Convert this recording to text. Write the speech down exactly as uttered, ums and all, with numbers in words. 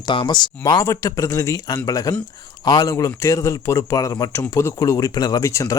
Thomas, மாவட்ட பிரதிநிதி அன்பழகன், ஆலங்குளம் தேர்தல் பொறுப்பாளர் மற்றும் பொதுக்குழு உறுப்பினர் ரவிச்சந்திரன்.